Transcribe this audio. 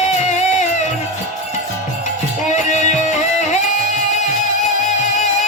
ওরে।